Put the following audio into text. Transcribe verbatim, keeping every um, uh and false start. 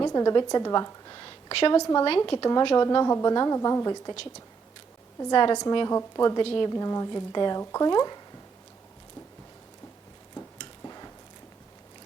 Знадобиться два. Якщо у вас маленький, то може одного банану вам вистачить. Зараз ми його подрібнемо відделкою.